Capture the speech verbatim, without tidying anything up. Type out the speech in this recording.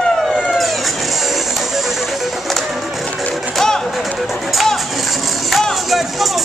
Up, up, up, guys, come on.